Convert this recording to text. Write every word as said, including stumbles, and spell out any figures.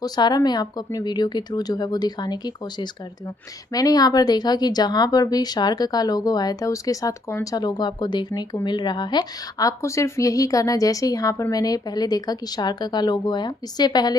वो सारा मैं आपको अपनी वीडियो के थ्रू जो है वो दिखाने की कोशिश करती हूँ। मैंने यहाँ पर देखा कि जहाँ पर भी शार्क का लोगो आया था उसके साथ कौन सा लोगो आपको देखने को मिल रहा है। आपको सिर्फ यही करना है। जैसे यहाँ पर मैंने पहले देखा कि शार्क का लोगो आया, इससे पहले।